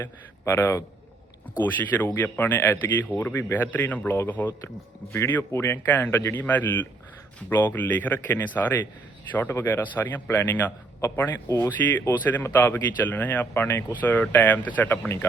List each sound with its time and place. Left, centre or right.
0.0 s a man's voice: left
1.5 s speech: left
11.4 s a man's voice: left
11.8 s speech: left